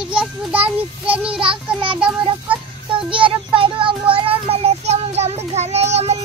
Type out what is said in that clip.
Sudan, Ukraine, Iraq, Canada, Morocco, Saudi Arab, Peru, Angola, Malaysia, Mozambique, Ghana, Yemen.